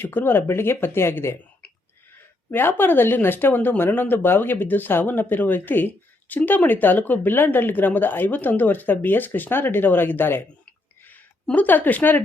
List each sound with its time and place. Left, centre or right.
0.0 s speech: left
2.5 s speech: left
11.5 s speech: left